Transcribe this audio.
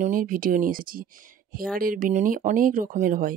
বিনুনির video নিয়ে এসেছি। হেয়ারের বিনুনি অনেক রকমের হয়।